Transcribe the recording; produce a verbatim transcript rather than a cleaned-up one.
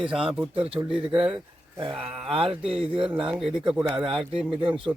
புத்தர் சொல்லியிருக்கிறார், ஆர்டி இதுகள் நாங்கள் எடுக்கக்கூடாது, ஆர்டி மிகவும்.